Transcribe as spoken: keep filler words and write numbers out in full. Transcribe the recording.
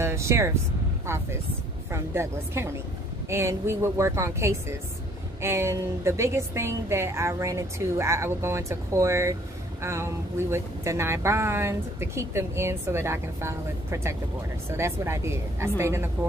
Sheriff's office from Douglas County, and we would work on cases. And the biggest thing that I ran into, I, I would go into court, um, we would deny bond to keep them in so that I can file a protective order. So that's what I did. I stayed in the court.